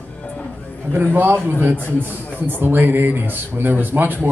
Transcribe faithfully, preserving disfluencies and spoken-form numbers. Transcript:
I've been involved with it since, since the late eighties, when there was much more.